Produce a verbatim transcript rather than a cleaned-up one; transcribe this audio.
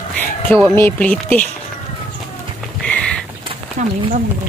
Kaya wa may plite. Naman ba mo?